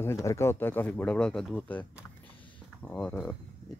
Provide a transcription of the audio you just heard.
घर का होता है, काफ़ी बड़ा बड़ा कद्दू होता है और।